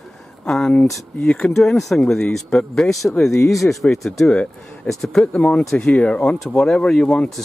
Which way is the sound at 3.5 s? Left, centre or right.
Centre.